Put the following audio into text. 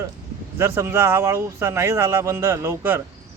जर समजा हा वाळू उपसा नाही झाला बंद लवकर.